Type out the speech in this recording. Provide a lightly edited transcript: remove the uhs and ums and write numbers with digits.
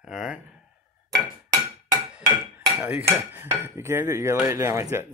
All right. Now you can't do it. You got to lay it down like that.